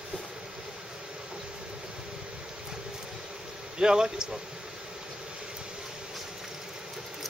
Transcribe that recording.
Yeah, I like it, this one.